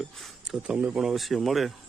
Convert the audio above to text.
તો તમે પણ અવશ્ય મળે.